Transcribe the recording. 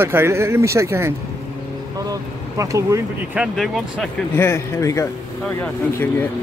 Okay, let me shake your hand. Hold on. Battle wound, but you can do. 1 second. Yeah, here we go. There we go. Thank you, yeah.